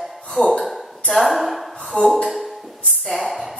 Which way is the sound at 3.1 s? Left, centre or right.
Centre.